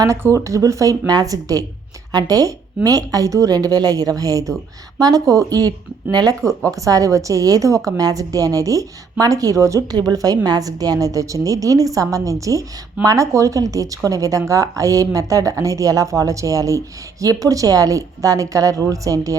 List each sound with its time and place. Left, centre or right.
0.2 s a woman's voice: right
10.0 s a woman's voice: right